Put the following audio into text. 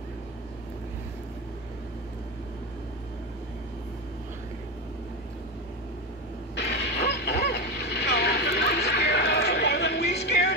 No, you scared us more than we scared.